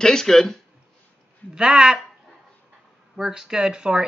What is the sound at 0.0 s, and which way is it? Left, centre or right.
Speech, centre.